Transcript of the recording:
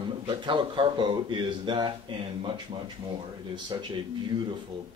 But Calocarpo is that and much, much more. It is such a beautiful,